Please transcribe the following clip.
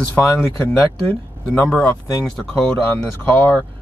It's finally connected. The number of things to code on this car.